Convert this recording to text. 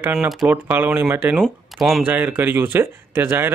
હેઠળના પ્લોટ ફાળવણી માટેનું ફોર્મ જાહેર કર્યું છે. તે જાહેરાત.